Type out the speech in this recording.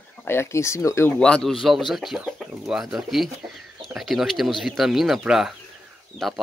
Aí aqui em cima eu guardo os ovos aqui, ó. Eu guardo aqui. Aqui nós temos vitamina para dar.